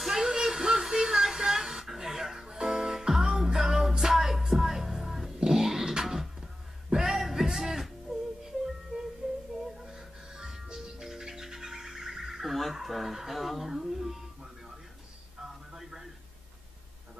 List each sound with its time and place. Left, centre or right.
0.0 s music: centre
9.2 s music: centre
9.7 s music: centre
12.4 s fowl: centre
13.7 s music: centre
15.4 s a sound: centre